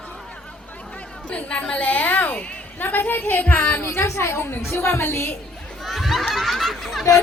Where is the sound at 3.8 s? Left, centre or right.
Left.